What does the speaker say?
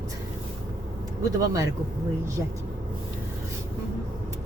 Буду в Америку виїжджати.